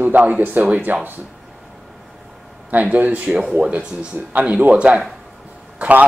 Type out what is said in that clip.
入到一个社会教室，那你就是学活的知识啊。你如果在 class。